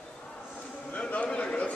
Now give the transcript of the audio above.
მე დავირეკე.